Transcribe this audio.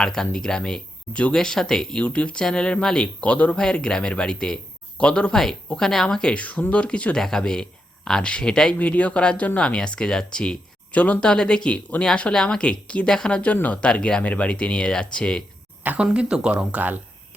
আড়কান্দি গ্রামে যুগের সাথে ইউটিউব চ্যানেলের মালিক কদর ভাইয়ের গ্রামের বাড়িতে। কদর ভাই ওখানে আমাকে সুন্দর কিছু দেখাবে, আর সেটাই ভিডিও করার জন্য আমি আজকে যাচ্ছি। চলুন তাহলে দেখি উনি আসলে আমাকে কি দেখানোর জন্য তার গ্রামের বাড়িতে নিয়ে যাচ্ছে। এখন কিন্তু গরমকাল।